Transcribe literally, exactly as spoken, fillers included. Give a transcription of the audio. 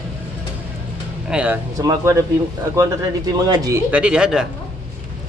Ya, sama aku ada pi, aku hantar tadi pi mengaji. Tadi dia ada.